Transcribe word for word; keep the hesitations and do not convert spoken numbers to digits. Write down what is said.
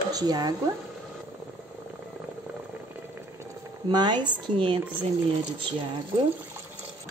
De água, mais quinhentos mililitros de água.